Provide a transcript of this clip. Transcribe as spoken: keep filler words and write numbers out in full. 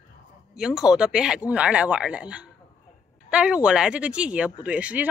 营口的北海公园来玩来了。但是我来这个季节不对，实际上。